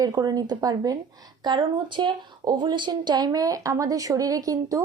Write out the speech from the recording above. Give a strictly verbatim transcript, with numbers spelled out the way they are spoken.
বের করে নিতে পারবেন। কারণ হচ্ছে ওভুলেশন টাইমে আমাদের শরীরে কিন্তু।